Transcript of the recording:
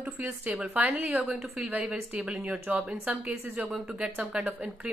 To feel stable. Finally, you are going to feel very, very stable in your job. In some cases, you are going to get some kind of increment.